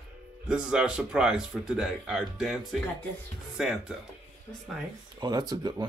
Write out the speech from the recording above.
This is our surprise for today, our dancing Got this. Santa. That's nice. Oh, that's a good one.